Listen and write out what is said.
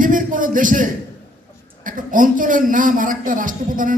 পৃথিবীর কোনো দেশে একটা অঞ্চলের নাম আর একটা রাষ্ট্রপ্রধানের।